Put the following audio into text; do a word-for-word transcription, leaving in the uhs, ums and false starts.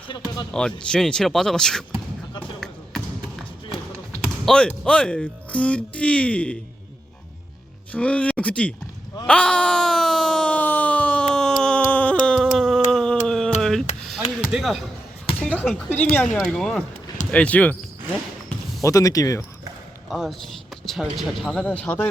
아, 지훈이 체력 빠져가지고. 어이, 어이, good D. 정현준 good D. 아! 아니, 이거 내가 생각한 그림이 아니야, 이건. 에이, 지훈. 네? 어떤 느낌이에요? 아, 자, 자, 자다 자다.